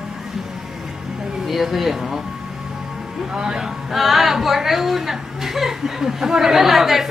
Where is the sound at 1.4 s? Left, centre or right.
Centre.